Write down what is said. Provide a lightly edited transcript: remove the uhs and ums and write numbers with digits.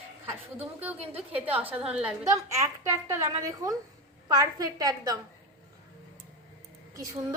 শুধু মুখেও কিন্তু খেতে অসাধারণ লাগবে। একদম একটা একটা দানা দেখুন, পারফেক্ট একদম, কি সুন্দর।